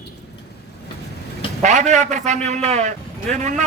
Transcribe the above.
పాదయాత్ర సమయంలో నేనున్న.